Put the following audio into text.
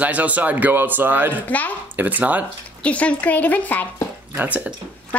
Nice outside, go outside. Play. If it's not, do something creative inside. That's it.